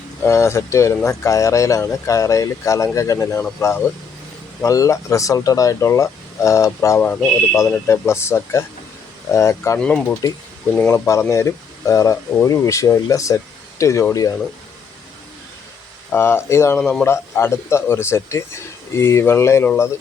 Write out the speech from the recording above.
Set വരുന്ന കയറയിലാണ്. കയറയിൽ കലങ്ക കണ്ണിലാണ് പ്രാവ്. നല്ല റിസൾട്ടഡ് ആയിട്ടുള്ള പ്രാവാണ്. ഒരു 18+ ഒക്കെ കണ്ണും പൂട്ടി കുഞ്ഞുങ്ങൾ പറന്നു തരും. വേറെ ഒരു വിഷയമില്ല, സെറ്റ് ജോഡിയാണ്. ഇതാണ് നമ്മുടെ അടുത്ത ഒരു സെറ്റ്. ഈ വെള്ളയിലുള്ളത്.